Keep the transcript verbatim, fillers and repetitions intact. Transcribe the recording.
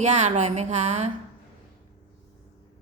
ย่าอร่อยไหมคะ?